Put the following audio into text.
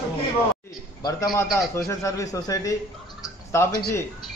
Bharatmata social service society స్థాపించి.